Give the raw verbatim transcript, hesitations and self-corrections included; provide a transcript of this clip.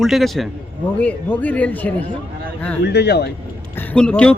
উল্টে গেছে। বগি বগি রেল ছেড়েছে, হ্যাঁ। উল্টে যাওয়ায়। কোন কেউ।